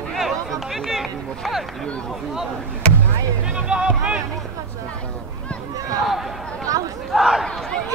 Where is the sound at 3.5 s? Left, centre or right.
Centre.